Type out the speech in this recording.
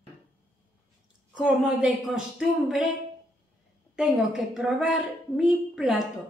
Como de costumbre, tengo que probar mi plato.